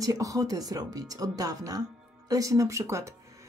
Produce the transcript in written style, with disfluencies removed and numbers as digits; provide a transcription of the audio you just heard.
Macie ochotę zrobić od dawna, ale się na przykład